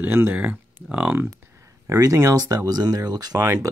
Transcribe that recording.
In there. Everything else that was in there looks fine, but